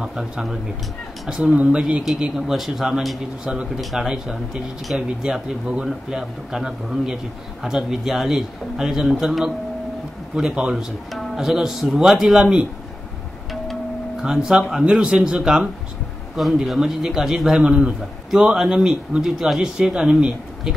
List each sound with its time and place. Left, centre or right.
0.0 s a man's voice: centre
1.4 s a man's voice: right
14.2 s a man's voice: centre
16.3 s a man's voice: centre
17.6 s a man's voice: centre